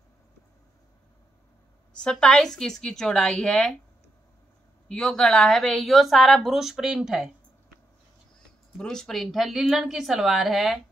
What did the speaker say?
27 की इसकी चौड़ाई है। यो गला है बे, यो सारा ब्रुश प्रिंट है, ब्रुश प्रिंट है। लीलन की सलवार है।